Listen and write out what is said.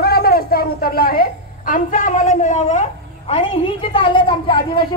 आम्ही रस्त्यावर उतरलो आहे. आमचं आम्हाला मिळावं आणि ही जी चालत आमच्या आदिवासी.